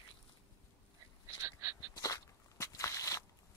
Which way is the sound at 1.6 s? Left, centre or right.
Right.